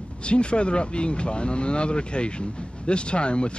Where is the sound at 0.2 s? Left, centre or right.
Left.